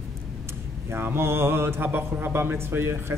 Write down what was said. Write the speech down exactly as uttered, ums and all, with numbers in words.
Yamod habachur haba mitzvah.